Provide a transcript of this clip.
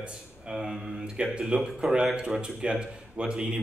get the look correct, or to get what Leni